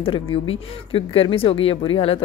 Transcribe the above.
तो रिव्यू भी, क्योंकि गर्मी से हो गई है बुरी हालत।